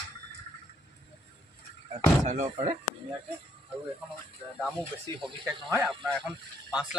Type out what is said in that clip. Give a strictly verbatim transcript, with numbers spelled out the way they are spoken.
এখন চাই ল'ব পাৰে ধুনীয়াকৈ। আৰু এখন দামো বেছি সবিশেষ নহয়, আপোনাৰ এখন পাঁচ।